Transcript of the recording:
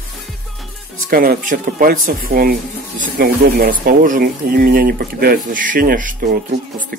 Сканер отпечатка пальцев, он действительно удобно расположен, и меня не покидает ощущение, что трубку с